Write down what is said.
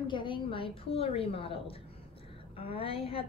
I'm getting my pool remodeled. I had